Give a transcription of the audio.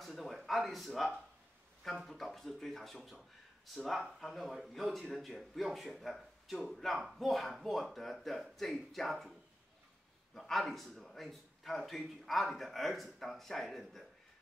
时认为阿里死了，他们倒不是追查凶手，死了，他们认为以后继承权不用选的，就让穆罕默德的这一家族，那阿里是什么？那他要推举阿里的儿子当下一任的。